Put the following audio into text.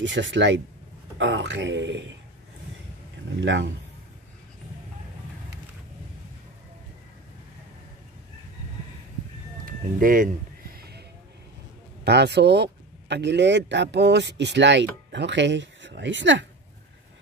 Isa slide. Okay. Ganun lang. And then, pasok, tagilid, tapos slide. Okay. So, ayos na.